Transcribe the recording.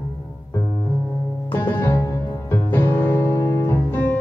(no speech)